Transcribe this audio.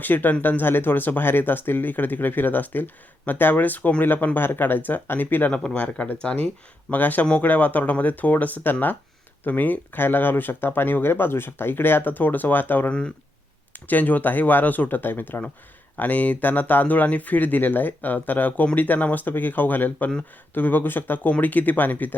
पक्षी टणटण झाले, थोडंसं बाहेर येत असतील, इकडे तिकडे फिरत असतील, मग त्यावेळेस कोंबडीला पण बाहेर काढायचं आणि पिलांना पण बाहेर काढायचं आणि मग अशा मोकळ्या वातावरणामध्ये थोडंसं त्यांना तुम्ही खायला घालू शकता, पाणी वगैरे पाजू शकता. इकडे आता थोडंसं वातावरण चेंज होत आहे, वारं सुटत आहे मित्रांनो. आणि त्यांना तांदूळ आणि फीड दिलेला आहे. तर कोंबडी त्यांना मस्तपैकी खाऊ घालेल, पण तुम्ही बघू शकता कोंबडी किती पाणी पिते.